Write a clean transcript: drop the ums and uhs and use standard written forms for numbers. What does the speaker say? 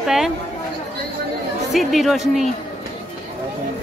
पे सीधी रोशनी।